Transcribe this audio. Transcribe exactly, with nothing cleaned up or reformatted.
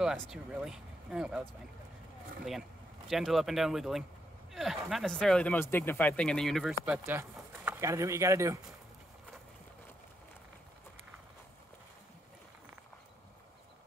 The last two, really. Oh, well, it's fine. And again, gentle up and down wiggling. Eh, not necessarily the most dignified thing in the universe, but uh, gotta do what you gotta do.